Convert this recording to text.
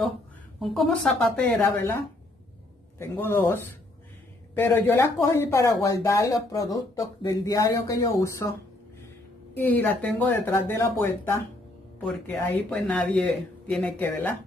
Son como zapateras, ¿verdad? Tengo dos. Pero yo las cogí para guardar los productos del diario que yo uso. Y las tengo detrás de la puerta porque ahí pues nadie tiene que, ¿verdad?